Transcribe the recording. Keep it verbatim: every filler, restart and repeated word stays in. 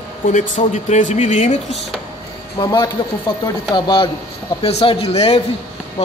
Conexão de treze milímetros, uma máquina com fator de trabalho, apesar de leve, uma